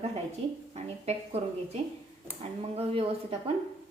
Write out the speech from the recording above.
घालायची आणि पॅक करून घ्यायचे आणि मग व्यवस्थित आपण.